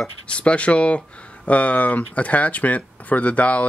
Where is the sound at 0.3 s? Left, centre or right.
Left.